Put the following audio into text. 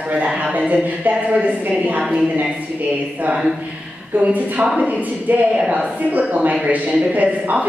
Where that happens, and that's where this is going to be happening the next 2 days. So I'm going to talk with you today about cyclical migration, because often